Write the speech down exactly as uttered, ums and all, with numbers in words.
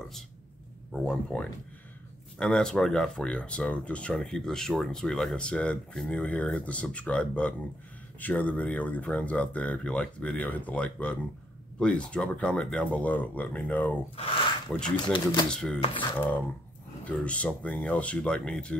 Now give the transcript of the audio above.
For one point. And that's what I got for you. So just trying to keep this short and sweet. Like I said, if you're new here, hit the subscribe button. Share the video with your friends out there. If you like the video, hit the like button. Please drop a comment down below. Let me know what you think of these foods. Um, if there's something else you'd like me to